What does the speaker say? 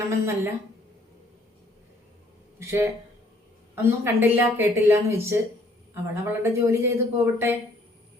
പക്ഷെ ഒന്നും കണ്ടില്ല കേട്ടില്ല എന്ന് വെച്ച് അവളവളുടെ ജോലി ചെയ്ത് പോവട്ടെ.